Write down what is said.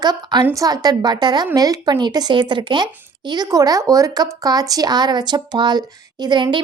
Cup unsalted பட்டரை melt பண்ணிவிட்டு சேர்த்துருக்கேன். இது கூட 1 கப் காய்ச்சி ஆற வச்ச பால், இது ரெண்டையும்.